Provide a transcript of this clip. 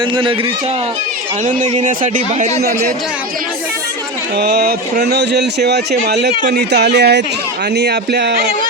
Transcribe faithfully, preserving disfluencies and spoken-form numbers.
आनंदनगरीचा आनंद घेण्यासाठी बाहेरून आले. अ, प्रणव जलसेवाचे मालक पण इथं आले आहेत आणि आपल्या.